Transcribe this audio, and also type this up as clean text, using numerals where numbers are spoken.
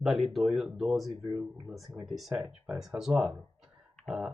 Dali 12,57, parece razoável.